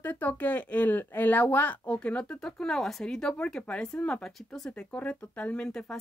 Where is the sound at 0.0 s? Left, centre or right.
Left.